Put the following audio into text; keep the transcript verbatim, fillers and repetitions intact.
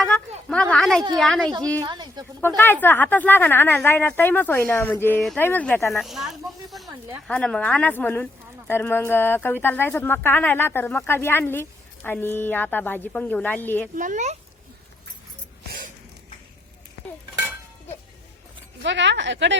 मग आणायची आणायची पण कायच हातच लागा ना आणायला जायना, टाइमच होईना, म्हणजे टाइमच भेटाना. आज मम्मी पण म्हणल्या. हा ना, मग आणाच म्हणून. तर मग अं, कविताला जायचं होतं मक्का आणायला, तर मक्का बी आणली आणि आता भाजी पण घेऊन आणली आहे. मम्मी. बघा कडे.